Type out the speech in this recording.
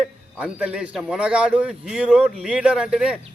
అంత లేచిన Monagadu, hero, leader అంటేనే.